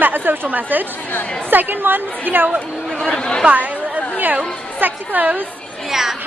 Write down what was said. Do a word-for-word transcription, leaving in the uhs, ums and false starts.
A social message. Second one, you know, a little bit of vibe, you know, sexy clothes. Yeah.